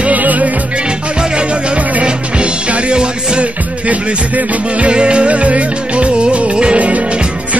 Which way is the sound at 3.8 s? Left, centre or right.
Right.